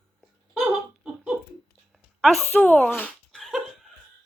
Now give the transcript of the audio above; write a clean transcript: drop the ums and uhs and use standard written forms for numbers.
А що?